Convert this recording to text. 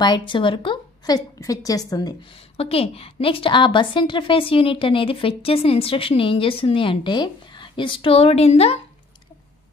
Bytes వరకు fetch చేస్తుంది. Okay, next ఆ bus interface unit అనేది ఫెచ్ చేసిన ఇన్స్ట్రక్షన్ ఏం చేస్తుంది అంటే, ఈ stored in the